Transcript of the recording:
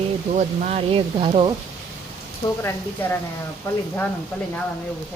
ધોધમાર એક ધારો. છોકરાને બિચારાને પલીને જવાનું, પલીને આવવાનું એવું.